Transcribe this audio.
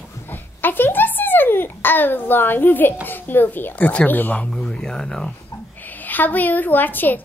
I think this is a long movie already. It's going to be a long movie, yeah, I know. How will you watch it?